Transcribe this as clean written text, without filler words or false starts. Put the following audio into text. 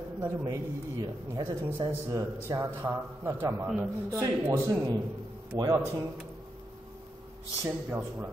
那就没意义了。你还在听32加它，那干嘛呢？所以我是你，我要听，先不要出来。